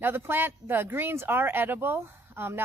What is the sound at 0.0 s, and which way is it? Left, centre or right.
Speech, right.